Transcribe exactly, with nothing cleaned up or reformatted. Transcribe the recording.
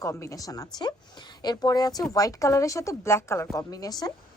Combination আছে। এরপরে আছে হোয়াইট কালারের সাথে black colour combination.